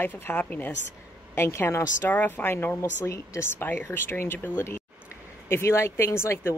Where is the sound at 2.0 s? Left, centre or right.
Left.